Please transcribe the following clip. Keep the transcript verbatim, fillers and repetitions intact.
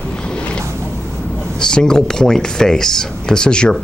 Single point face. This is your